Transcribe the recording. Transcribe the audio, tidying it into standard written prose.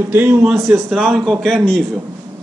Eu tenho um ancestral em qualquer nível.